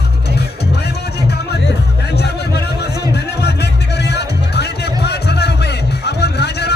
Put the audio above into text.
वैभवजी कामत यांच्यावर मनापासून धन्यवाद व्यक्त करूया आणि ते 5000 रुपये आपण राजाराम.